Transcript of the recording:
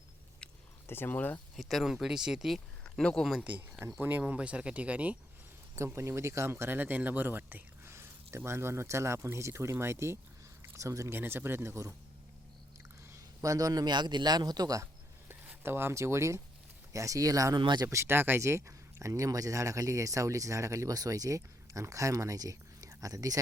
त्याच्यामुळं ही तरुण पिढी शेती नको म्हणते आणि पुणे मुंबईसारख्या ठिकाणी कंपनीमध्ये काम करायला त्यांना बरं वाटते. तर बांधवांनो, चला आपण ह्याची थोडी माहिती समजून घेण्याचा प्रयत्न करू. बांधवांनो, मी अगदी लहान होतो का तेव्हा आमचे वडील हे असे येला आणून माझ्यापाशी टाकायचे आणि लिंबाच्या झाडाखाली, सावलीच्या झाडाखाली बसवायचे आणि खाय म्हणायचे. आता दिसाय.